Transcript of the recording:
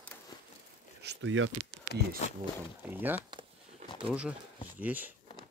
Что я тут есть. Вот он. И я тоже здесь.